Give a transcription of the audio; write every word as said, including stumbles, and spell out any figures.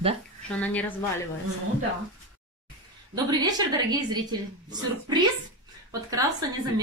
Да? Что она не разваливается. Ну да. Добрый вечер, дорогие зрители. Сюрприз подкрался незаметно.